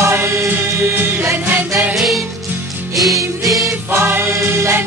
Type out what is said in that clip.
Vollen Hände hin, ihm die vollen.